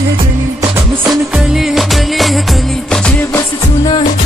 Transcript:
है कली, कमसन कली है कली है कली, तुझे बस छूना है।